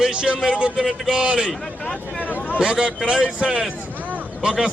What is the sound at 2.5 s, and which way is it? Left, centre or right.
A man's voice, centre.